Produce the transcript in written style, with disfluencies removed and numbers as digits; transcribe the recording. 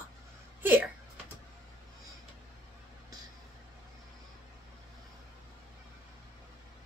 Here.